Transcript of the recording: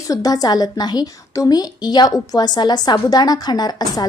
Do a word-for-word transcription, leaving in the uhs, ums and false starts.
सुद्धा चालत नाही. तुम्ही या उपवासाला साबुदाणा खाणार असाल.